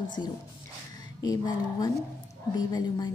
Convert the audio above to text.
0. A value 1, B value.